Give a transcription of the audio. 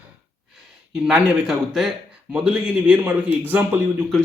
ಈ ನಾಣ್ಯ ಬೇಕಾಗುತ್ತೆ. ಮೊದಲಿಗೆ ನೀವೇನು ಮಾಡಬೇಕು, ಎಕ್ಸಾಂಪಲ್ ನೀವು.